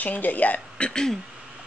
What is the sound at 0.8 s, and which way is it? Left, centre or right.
Speech, centre.